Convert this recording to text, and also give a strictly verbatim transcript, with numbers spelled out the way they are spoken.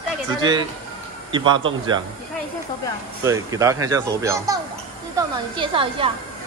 直接一发中奖。你看一下手表。对，给大家看一下手表。自动的，你介绍一下。